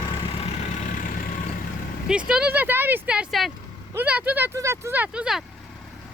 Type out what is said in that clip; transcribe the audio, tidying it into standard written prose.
Pistonu uzat abi istersen. Uzat uzat uzat uzat uzat.